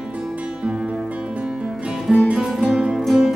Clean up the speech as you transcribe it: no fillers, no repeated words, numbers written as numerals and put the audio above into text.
(no speech)